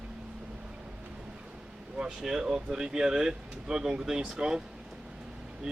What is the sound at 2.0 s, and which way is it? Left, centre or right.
Speech, centre.